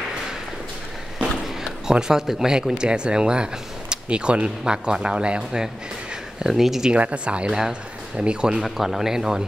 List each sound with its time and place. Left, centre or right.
1.6 s speech: centre
6.4 s speech: centre
6.9 s speech: right
8.5 s speech: centre